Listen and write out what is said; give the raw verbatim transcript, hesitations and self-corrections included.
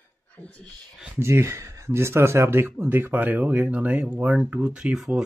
हाँ जी जी, जिस तरह से आप देख देख पा रहे हो, इन्होंने one two three four.